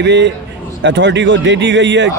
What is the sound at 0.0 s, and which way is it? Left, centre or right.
A man's voice, right.